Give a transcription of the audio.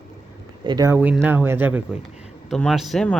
এটা উইন না হয়ে যাবে কই? তো মারছে।